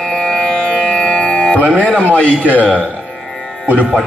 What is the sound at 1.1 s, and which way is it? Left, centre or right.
Music, left.